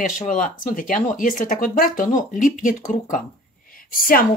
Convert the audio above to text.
Смешивала. Смотрите, оно, если так вот брать, то оно липнет к рукам. Вся мука.